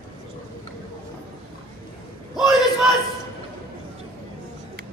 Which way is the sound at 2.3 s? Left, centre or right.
Centre.